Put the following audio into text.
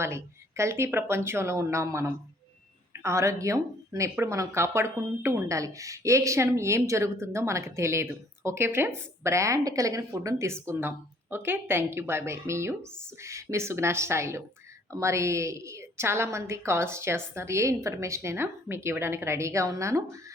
కల్తీ ప్రపంచంలో ఉన్నాం మనం. ఆరోగ్యం ఎప్పుడు మనం కాపాడుకుంటూ ఉండాలి. ఏ క్షణం ఏం జరుగుతుందో మనకు తెలియదు. Okay friends, brand కలిగిన ఫుడ్ని తీసుకుందాం. Okay, thank you, bye bye. Me Suguna style. మరి చాలామంది కాల్స్ చేస్తున్నారు. ఏ ఇన్ఫర్మేషన్ అయినా మీకు ఇవ్వడానికి రెడీగా ఉన్నాను.